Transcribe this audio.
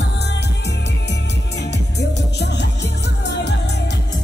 Yêu thương trao hết chia lại đây.